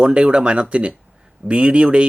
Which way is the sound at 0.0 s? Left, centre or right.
Right.